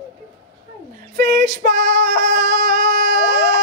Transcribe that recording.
Fish pie.